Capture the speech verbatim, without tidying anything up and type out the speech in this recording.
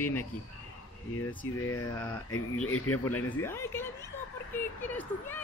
Viene aquí. Y yo así de... Uh, y, y, y por la así, ay, ¿qué le digo? Porque quiero estudiar.